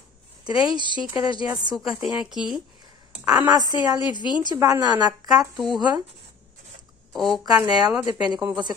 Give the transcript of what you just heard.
3 xícaras de açúcar tem aqui. Amassei ali 20 banana caturra ou canela, depende como você